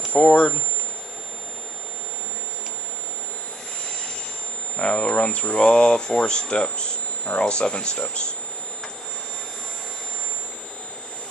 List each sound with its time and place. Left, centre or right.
0.1 s speech: left
4.7 s speech: left